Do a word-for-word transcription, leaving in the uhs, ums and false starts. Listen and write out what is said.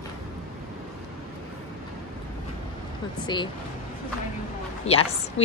Let's see. Yes, we.